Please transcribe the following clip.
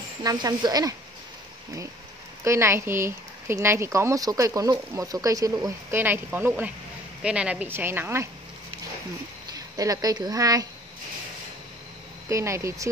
550 này. Đấy. Cây này thì hình này thì có một số cây có nụ, một số cây chưa nụ. Cây này thì có nụ này. Cây này là bị cháy nắng này. Đây là cây thứ hai. Cây này thì chưa.